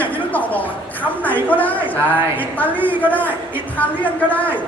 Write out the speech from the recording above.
อย่างที่น้องต่อบอกคำไหนก็ได้ ใช่ อิตาลีก็ได้ อิตาเลียนก็ได้